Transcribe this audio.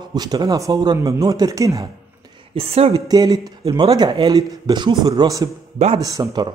واشتغلها فورا، ممنوع تركينها. السبب الثالث، المراجع قالت بشوف الراسب بعد السنترة.